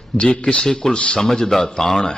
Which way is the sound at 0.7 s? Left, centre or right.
Centre.